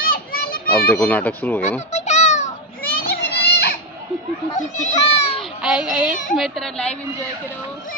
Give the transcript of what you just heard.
अब देखो नाटक शुरू हो गया ना। हाय गाइस, मैं तेरा लाइव एंजॉय करो।